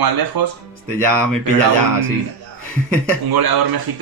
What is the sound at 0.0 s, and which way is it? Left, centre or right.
Speech, right.